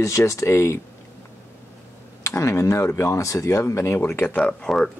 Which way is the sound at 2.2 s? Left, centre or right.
Left.